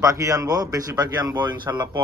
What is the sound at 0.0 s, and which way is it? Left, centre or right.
Speech, centre.